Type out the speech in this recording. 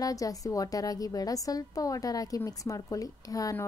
ಜಾಸ್ತಿ ವಾಟರ್ ಆಗಿ ಬೇಡ, ಸ್ವಲ್ಪ ವಾಟರ್ ಹಾಕಿ ಮಿಕ್ಸ್ ಮಾಡ್ಕೊಳ್ಳಿ.